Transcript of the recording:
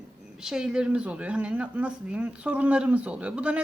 şeylerimiz oluyor. Hani nasıl diyeyim, sorunlarımız oluyor. Bu da ne?